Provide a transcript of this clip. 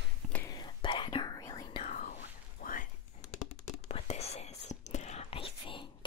But I don't really know what this is. I think.